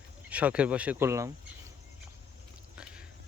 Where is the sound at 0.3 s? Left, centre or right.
Centre.